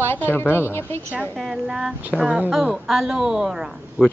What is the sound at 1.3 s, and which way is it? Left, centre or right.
A woman's voice, centre.